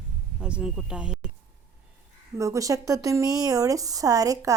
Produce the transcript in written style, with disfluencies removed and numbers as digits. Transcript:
अजून कुठं आहे? बघू शकता तुम्ही एवढे सारे.